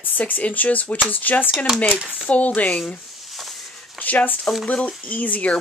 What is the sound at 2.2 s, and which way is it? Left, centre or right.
Speech, left.